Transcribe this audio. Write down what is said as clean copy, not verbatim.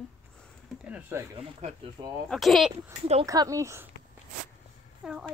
In a second, I'm going to cut this off. Okay, don't cut me. I don't like.